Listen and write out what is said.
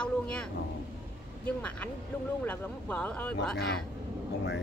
Luôn nha. Nhưng mà ảnh luôn luôn là vẫn vợ ơi vợ à. Ông này.